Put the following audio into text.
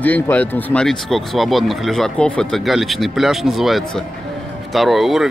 День, поэтому смотрите, сколько свободных лежаков. Это Галечный пляж называется. Второй уровень.